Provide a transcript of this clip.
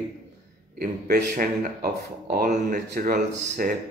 Impatient of all natural shape.